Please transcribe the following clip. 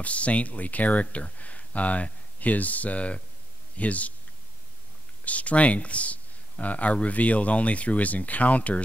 Saintly character. His strengths are revealed only through his encounters.